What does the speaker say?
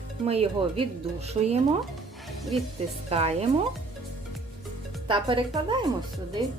Ми його віддушуємо, відтискаємо та перекладаємо сюди.